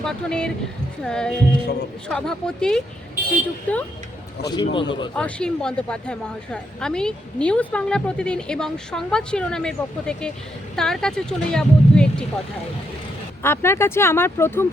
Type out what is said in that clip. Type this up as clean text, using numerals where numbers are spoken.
সংগঠনের সভাপতি শ্রীযুক্ত অসীম বন্দ্যোপাধ্যায় মহাশয়। আমি নিউজ বাংলা প্রতিদিন এবং সংবাদ শিরোনামের পক্ষ থেকে তার কাছে চলে যাব দু একটি কথায়। আপনার কাছে আমার প্রথম